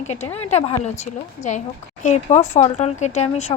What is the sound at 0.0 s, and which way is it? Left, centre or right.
A woman's voice, left.